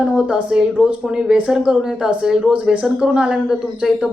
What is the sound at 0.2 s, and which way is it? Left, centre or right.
Speech, right.